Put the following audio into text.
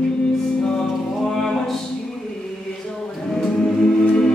It's not warm when she's away.